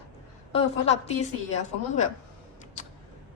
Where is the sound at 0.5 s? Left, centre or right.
Centre.